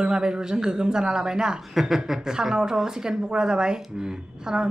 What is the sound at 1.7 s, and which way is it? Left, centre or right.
A woman's voice, centre.